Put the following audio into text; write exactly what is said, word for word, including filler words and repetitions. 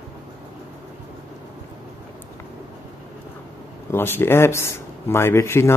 Launch the apps, My Battery Now.